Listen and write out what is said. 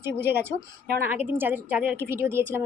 বুঝে গেছো, কারণ আগের দিন যাদের যাদের আর কি ভিডিও দিয়েছিলাম।